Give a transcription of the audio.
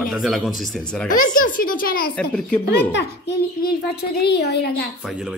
Guardate la consistenza, ragazzi. Ma perché è uscito celeste? È perché è blu. Aspetta, glieli faccio vedere io ai ragazzi. Faglielo vedere.